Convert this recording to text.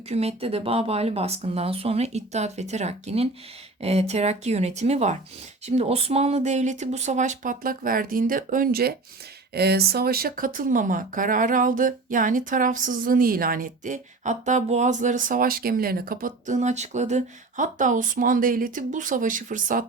Hükümette de Babıali baskından sonra İttihat ve Terakki'nin Terakki yönetimi var. Şimdi Osmanlı Devleti bu savaş patlak verdiğinde önce savaşa katılmama kararı aldı. Yani tarafsızlığını ilan etti. Hatta boğazları savaş gemilerine kapattığını açıkladı. Hatta Osmanlı Devleti bu savaşı fırsat